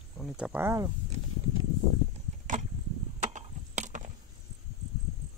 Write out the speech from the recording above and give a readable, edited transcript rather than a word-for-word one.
Con này chập á luôn.